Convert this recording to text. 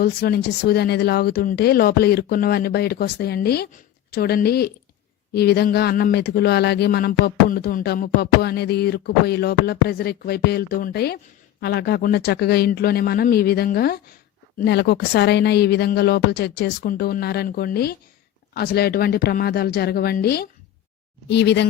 హోల్స్లో నుంచి సూది అనేది లాగుతుంటే లోపల ఇరుక్కున్నవన్నీ బయటకు వస్తాయండి. చూడండి, ఈ విధంగా అన్నం మెతుకులు, అలాగే మనం పప్పు వండుతూ ఉంటాము. పప్పు అనేది ఇరుక్కుపోయి లోపల ప్రెజర్ ఎక్కువైపోయి వెళ్తూ ఉంటాయి. అలా కాకుండా చక్కగా ఇంట్లోనే మనం ఈ విధంగా నెలకు ఒకసారైనా ఈ విధంగా లోపల చెక్ చేసుకుంటూ ఉన్నారనుకోండి, అసలు ఎటువంటి ప్రమాదాలు జరగవండి. ఈ విధంగా.